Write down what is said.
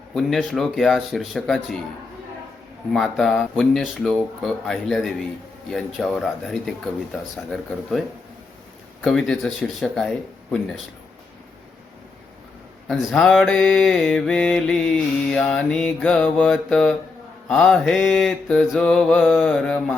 पुण्यश्लोक या शीर्षकाची माता पुण्यश्लोक अहिल्यादेवी यांच्यावर आधारित एक कविता सादर करतोय. कवितेचं शीर्षक आहे पुण्यश्लोक. झाडे, वेली आणि गवत आहेत जोवर.